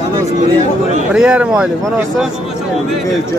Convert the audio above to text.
1,5 oylik. Manasi?